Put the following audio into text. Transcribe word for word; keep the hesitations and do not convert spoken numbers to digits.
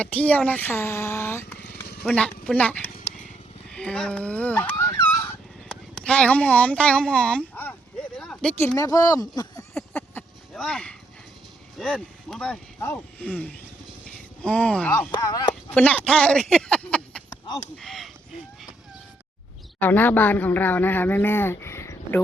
เที่ยวนะคะ ปุณะปุณะ เออ ถ่ายหอมหอมๆถ่ายหอมหอมๆได้กลิ่นแม่เพิ่ม เดี๋ยวมา เย็นหมุนไปเอา อืม โอ้ย เอาท่ามาแล้ว ปุณะถ่าย เอา เอาหน้าบานของเรานะคะ แม่แม่ๆดู